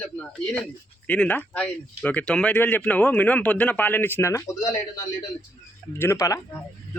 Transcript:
ఈనింది. ఈనిందా? ఈనింది. Okay, 95,000 చెప్పినావు. Minimum పొద్దున్న పాలు ఎన్ని ఇచ్చిందన్న? పొద్దుగాల 7.5 లీటర్లు ఇచ్చింది. జున్ను పాలా?